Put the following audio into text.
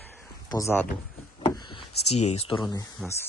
Позаду, з цієї сторони у нас.